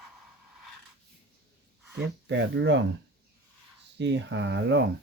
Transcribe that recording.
78 ร่อง 45 ร่อง